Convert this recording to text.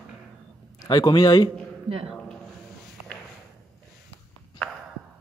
¿Hay comida ahí? Ya.